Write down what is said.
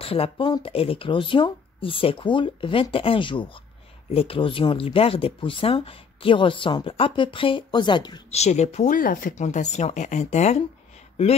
Entre la ponte et l'éclosion, il s'écoule 21 jours. L'éclosion libère des poussins qui ressemblent à peu près aux adultes. Chez les poules, la fécondation est interne. Le